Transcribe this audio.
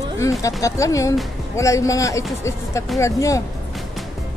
Kat-kat lang yun. Wala yung mga isus-isus katulad nyo.